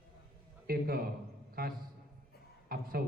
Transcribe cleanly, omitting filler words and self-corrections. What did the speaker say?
એક ખાસ આપ સૌ.